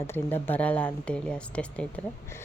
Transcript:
ಅದರಿಂದ ಬರಲ್ಲ ಅಂತೇಳಿ ಅಷ್ಟೇ ಸ್ನೇಹಿತರೆ.